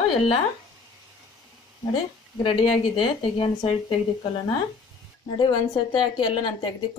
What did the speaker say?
ಎಲ್ಲ ನೋಡಿ ರೆಡಿಯಾಗಿದೆ. ತೆಗಿಯೋಣ, ಸೈಡ್ ತೆಗೆದಿಕ್ಕೊಳ್ಳೋಣ. ನೋಡಿ, ಒಂದು ಸತಿ ಹಾಕಿ ಎಲ್ಲ ನಾನು.